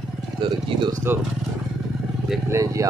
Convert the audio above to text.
तो जी दोस्तों देख लें जी।